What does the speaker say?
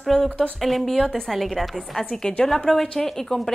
Productos, el envío te sale gratis, así que yo lo aproveché y compré.